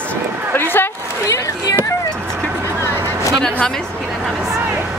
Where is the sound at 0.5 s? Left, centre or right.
Left.